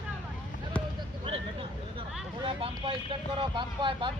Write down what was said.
বাম পায়ে স্টার্ট করো, বাম পায়ে, বাম।